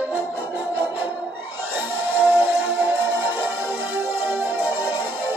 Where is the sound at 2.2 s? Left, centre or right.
Right.